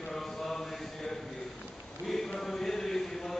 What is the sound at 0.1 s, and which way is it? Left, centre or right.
Mantra, centre.